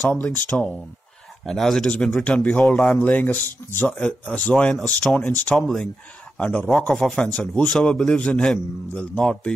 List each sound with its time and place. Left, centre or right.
0.1 s a man's voice: centre
2.2 s speech: centre
2.6 s a man's voice: centre
3.0 s speech: left
3.8 s a man's voice: centre
7.7 s a man's voice: centre